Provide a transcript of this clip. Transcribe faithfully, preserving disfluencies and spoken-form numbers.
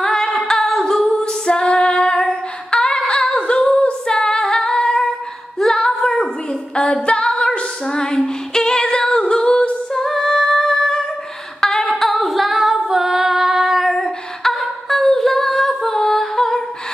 I'm a loser, I'm a loser. Lover with a dollar sign is a loser. I'm a lover, I'm a lover.